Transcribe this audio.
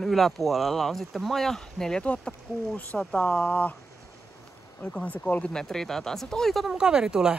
Yläpuolella on sitten maja 4600, olikohan se 30 metriä tai jotain. Se, oi kato, mun kaveri tulee.